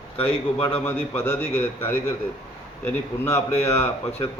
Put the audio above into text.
काही उबाठामध्ये पदाधिकारी आहेत, कार्यकर्ते आहेत, त्यांनी पुन्हा आपल्या या पक्षात.